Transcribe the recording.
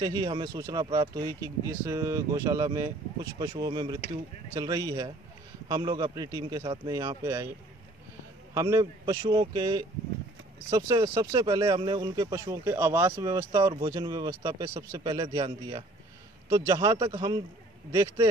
ही हमें सूचना प्राप्त हुई कि इस गौशाला में कुछ पशुओं में मृत्यु चल रही है। हम लोग अपनी टीम के साथ में यहाँ पे आए। हमने पशुओं के सबसे पहले हमने उनके पशुओं के आवास व्यवस्था और भोजन व्यवस्था पे सबसे पहले ध्यान दिया। तो जहाँ तक हम देखते